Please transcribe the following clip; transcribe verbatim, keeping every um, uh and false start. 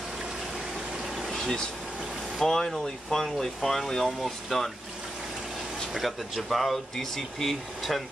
She's finally, finally, finally almost done. I got the Jebao D C P ten.